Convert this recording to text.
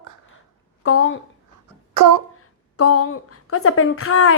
กอง Quand. กองก็จะเป็นค่าย